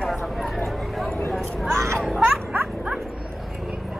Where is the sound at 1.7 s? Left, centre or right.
Right.